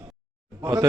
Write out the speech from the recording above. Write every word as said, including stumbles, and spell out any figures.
Patates.